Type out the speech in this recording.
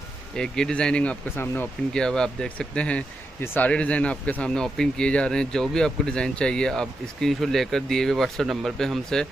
एक ये डिज़ाइनिंग आपके सामने ओपन किया हुआ है, आप देख सकते हैं। ये सारे डिज़ाइन आपके सामने ओपन किए जा रहे हैं। जो भी आपको डिज़ाइन चाहिए आप स्क्रीनशॉट लेकर दिए हुए व्हाट्सएप नंबर पे हमसे।